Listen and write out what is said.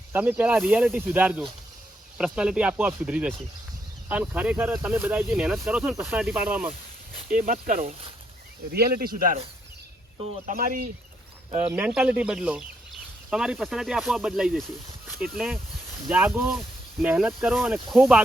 તમે પહેલાં reality સુધારજો, personality આપોઆપ સુધરી જશે. અને ખરેખર તમે બધા જે મહેનત કરો છો ને પર્સનાલિટી પાડવામાં, એ મત કરો, રિયાલિટી સુધારો તો તમારી મેન્ટાલિટી બદલો, તમારી પર્સનાલિટી આપોઆપ બદલાઈ જશે. એટલે જાગો, મહેનત કરો અને ખૂબ.